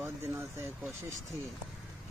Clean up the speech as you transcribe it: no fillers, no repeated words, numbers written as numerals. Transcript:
बहुत दिनों से कोशिश थी।